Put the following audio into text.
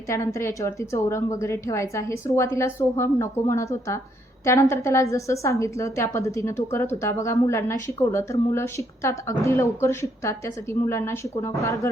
त्यानंतर याच्यावरती चौरंग वगैरे ठेवायचा आहे. सुरुवातीला सोहम नको म्हणत होता, त्यानंतर त्याला जसं सांगितलं त्या पद्धतीनं तो करत होता. बघा, मुलांना शिकवलं तर मुलं शिकतात, अगदी लवकर शिकतात. त्यासाठी मुलांना शिकवणं फार